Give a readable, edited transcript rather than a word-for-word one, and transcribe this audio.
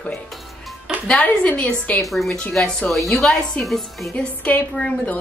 Quick. That is in the escape room, which you guys saw. You guys see this big escape room with all